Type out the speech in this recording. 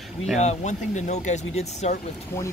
We one thing to note, guys, we did start with 20.